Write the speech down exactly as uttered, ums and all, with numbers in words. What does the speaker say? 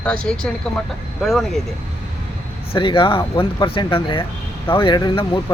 ಶೈಕ್ಷಣಿಕ ಮಟ್ಟ ಬೆಳವಣಿಗೆ ಇದೆ. ಸರ್, ಈಗ ಒಂದು ಪರ್ಸೆಂಟ್ ಅಂದರೆ ತಾವು ಎರಡರಿಂದ ಮೂರು.